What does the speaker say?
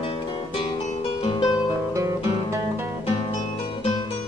(no speech)